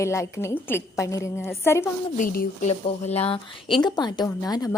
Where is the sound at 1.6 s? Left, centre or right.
Left.